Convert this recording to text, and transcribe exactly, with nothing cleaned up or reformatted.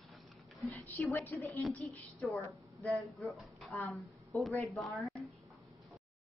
She went to the antique store, the um, Old Red Barn.